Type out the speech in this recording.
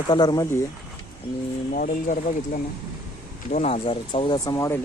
कलरमध्ये आहे आणि मॉडेल जर बघितलं ना, 2014चा मॉडेल.